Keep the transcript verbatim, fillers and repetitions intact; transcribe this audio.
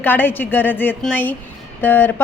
काढायची गरज येत नाही. तर.